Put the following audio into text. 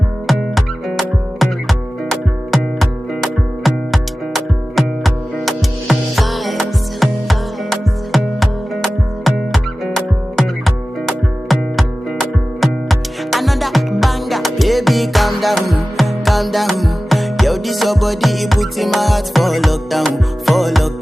Another banger. Baby, calm down, calm down. Yo, this your body, it puts in my heart for lockdown, for lockdown.